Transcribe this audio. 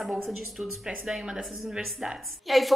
Bolsa de estudos para estudar em uma dessas universidades. E aí foi